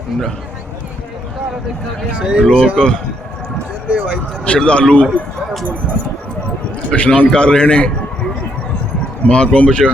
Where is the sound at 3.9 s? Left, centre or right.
Centre.